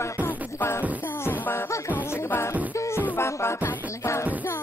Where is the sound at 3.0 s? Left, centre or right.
Left.